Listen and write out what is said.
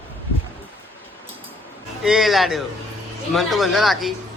એ લાડુ મને તો બંધ રાખી.